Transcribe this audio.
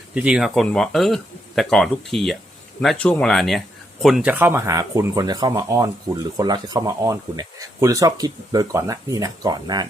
จริงๆครับคนบอกแต่ก่อนทุกทีอ่ะณช่วงเวลาเนี้ยคนจะเข้ามาหาคุณคนจะเข้ามาอ้อนคุณ หรือคนรักจะเข้ามาอ้อนคุณเนี่ยคุณจะชอบคิดโดยก่อนหน้านี่นะก่อนหน้า